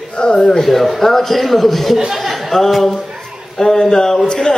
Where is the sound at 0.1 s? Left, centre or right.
Left.